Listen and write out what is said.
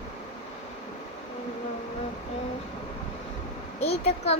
এই দেখো।